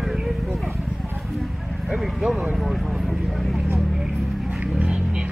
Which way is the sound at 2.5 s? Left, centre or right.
Centre.